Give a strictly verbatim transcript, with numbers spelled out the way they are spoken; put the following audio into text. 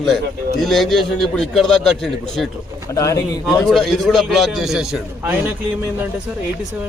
వీళ్ళు ఏం చేసిండు ఇప్పుడు ఇక్కడ దాకా కట్టిండు ఇప్పుడు షీట్లు. ఇది కూడా ఇది కూడా బ్లాక్ చేసేసిండు. ఆయన క్లెయిమ్ ఏంటంటే sir, eighty seven.